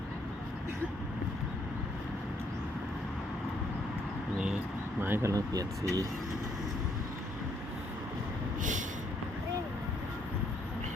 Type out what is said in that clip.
อันนี้ไม้กำลังเปลี่ยนสี